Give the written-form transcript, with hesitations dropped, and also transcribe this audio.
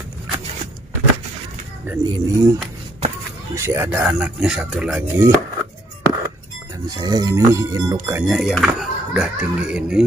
Dan ini masih ada anaknya satu lagi. Dan saya ini indukannya yang udah tinggi ini.